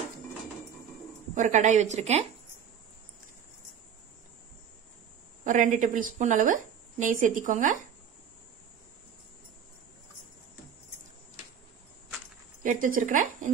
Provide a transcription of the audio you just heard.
ஒரு கடாய் வச்சிருக்கேன். ஒரு 2 டேபிள் ஸ்பூன் அளவு நெய் சேர்த்திக்கோங்க. எடுத்து வச்சிருக்கிறேன்.